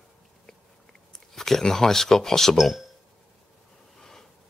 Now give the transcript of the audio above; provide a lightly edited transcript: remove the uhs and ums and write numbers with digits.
of getting the highest score possible.